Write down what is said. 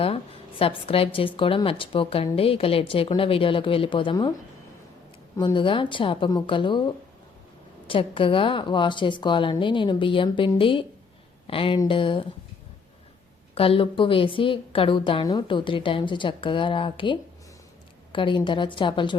Subscribe చేసుకోవడం మర్చిపోకండి. ఇక లేట్ చేయకుండా వీడియోలోకి వెళ్ళిపోదాము. ముందుగా చేప ముక్కలు చక్కగా వాష్ చేసుకోవాలండి. నేను బియ్యం పిండి అండ్ కల్లుప్పు వేసి కడుగుతాను 2-3 టైమ్స్ చక్కగా రాకి. కడిగిన తర్వాత చేపలు.